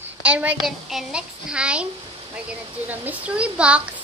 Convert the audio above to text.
And next time we're gonna do the mystery box.